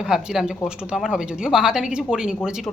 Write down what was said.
ভাবছিলাম যে কষ্ট তো আমার হবে, যদিও বাঁ হাতে আমি কিছু করিনি, করেছি।